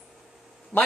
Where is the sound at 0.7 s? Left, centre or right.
Left.